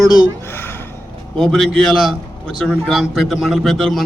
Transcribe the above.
Road ఓపెనింగ్కి అలా వచ్చినటువంటి గ్రామ పెద్ద మండల పెద్దలు.